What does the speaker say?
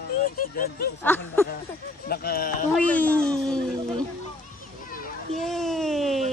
Uy! Yay!